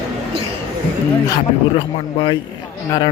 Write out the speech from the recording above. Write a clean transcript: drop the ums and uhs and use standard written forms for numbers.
হাবিবুর রহমান ভাই, নারায়ণ।